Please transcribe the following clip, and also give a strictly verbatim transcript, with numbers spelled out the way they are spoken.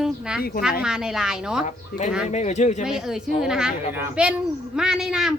นะ พี่คนไหน ทักมาในไลน์เนาะ ครับไม่ไม่ไม่เอ่ยชื่อใช่ไหม ไม่เอ่ยชื่อนะคะ โอเคครับผม เป็นมาในนาม